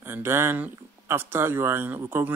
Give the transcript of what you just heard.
And then after you are in recovery.